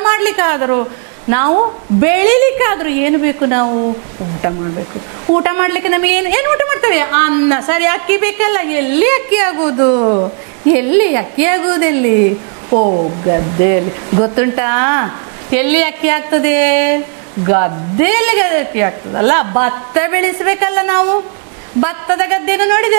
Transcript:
ಮಾಡಲಿಕ್ಕಾದರೂ, ನಾವು ಬೆಳಿಲಿಕ್ಕಾದರೂ ಏನು ಬೇಕು? ನಾವು ಊಟ ಮಾಡಬೇಕು. ಊಟ ಮಾಡಲಿಕ್ಕೆ ನಮಗೆ ಏನು ಏನು ಊಟ ಮಾಡ್ತೇವೆ? ಅನ್ನ. ಸರಿ, ಅಕ್ಕಿ ಬೇಕಲ್ಲ. ಎಲ್ಲಿ ಅಕ್ಕಿ ಆಗುವುದು? ಎಲ್ಲಿ ಅಕ್ಕಿ ಆಗುವುದೆಲ್ಲಿ? ಓ, ಗದ್ದೆಯಲ್ಲಿ. ಗೊತ್ತುಂಟಾ ಎಲ್ಲಿ ಅಕ್ಕಿ ಆಗ್ತದೆ? ಗದ್ದೆಯಲ್ಲಿ ಅಕ್ಕಿ ಆಗ್ತದಲ್ಲ. ಭತ್ತ ಬೆಳೆಸ್ಬೇಕಲ್ಲ ನಾವು. ಭತ್ತದ ಗದ್ದೆಯನ್ನು ನೋಡಿದೆ.